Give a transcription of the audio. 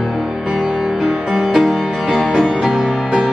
(no speech)